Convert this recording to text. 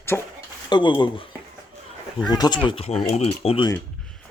아이고, 아이고, 아이고. 다칠 뻔했다. 엉덩이, 엉덩이.